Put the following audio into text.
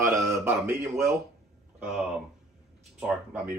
About a medium well. Sorry, not medium.